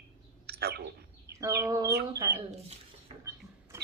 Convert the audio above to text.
ครับผม โอ้ค่ะเออ